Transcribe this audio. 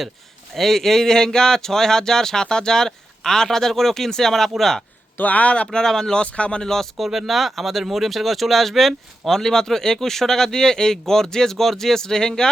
এই লেহেঙ্গা 6000, 7000, 8000 করেও কিনছে আমার আপুরা। তো আর আপনারা মানে লস করবেন না, আমাদের মরিয়ম শাড়ি ঘরে চলে আসবেন। অনলি মাত্র 2100 টাকা দিয়ে এই গর্জিয়াস গর্জিয়াস লেহেঙ্গা।